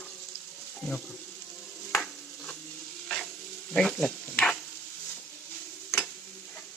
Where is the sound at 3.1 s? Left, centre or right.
Centre.